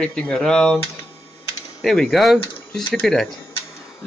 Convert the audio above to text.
Around. There we go. Just look at that.